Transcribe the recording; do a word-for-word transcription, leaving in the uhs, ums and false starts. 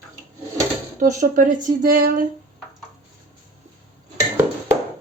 То, що перецідили.